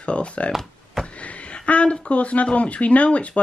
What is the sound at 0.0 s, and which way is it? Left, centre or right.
Speech, left.